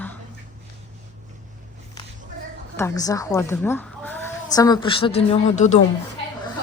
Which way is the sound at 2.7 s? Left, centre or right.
Centre.